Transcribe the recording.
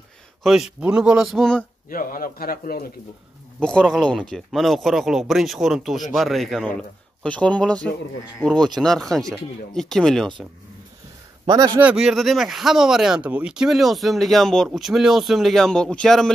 Xo'sh, buni bolasi bumi? Yo'q, ana qoraquloqniki bu. Bu qoraquloqniki. Mana bu qoraquloq birinchi qorin tug'ish barra ekan ular. Xo'sh, qorin bolasi? Yo'q, urg'ochi. Urg'ochi. Narxi qancha? 2 million. 2 million so'm. Mana shunday bu yerda demak hamma varianti bu. 2 million so'mlik ham bor, 3 million so'mlik ham bor, 3,5.